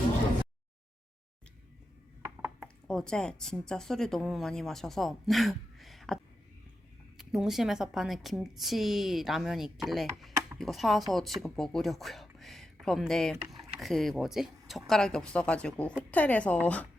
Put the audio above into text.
어제 진짜 술이 너무 많이 마셔서 농심에서 파는 김치 라면이 있길래 이거 사와서 지금 먹으려고요. 그런데 그 뭐지? 젓가락이 없어가지고 호텔에서.